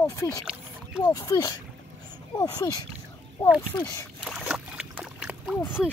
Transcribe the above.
Fish, wow, fish, wow, fish, wow, fish, wow, fish.